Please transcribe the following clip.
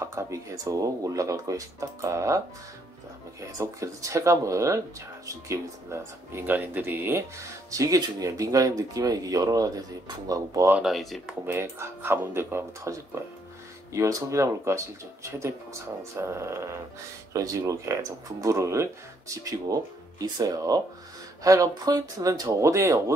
밥값이 계속 올라갈 거예요. 식단값. 그다음에 계속 그래서 체감을 잘 느끼고 있습니다. 민간인들이 이게 중요해요. 민간인 느끼면 이게 여론화돼서 붕하고 뭐 하나 이제 봄에 가뭄될 거 하면 터질 거예요. 2월 소비자 물가 실적 최대폭 상승, 이런 식으로 계속 분부를 지피고 있어요. 하여간 포인트는 저 어디에